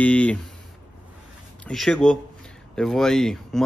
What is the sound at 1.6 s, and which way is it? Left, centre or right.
Speech, centre.